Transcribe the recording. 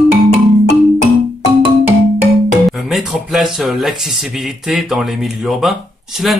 Mettre en place l'accessibilité dans les milieux urbains, cela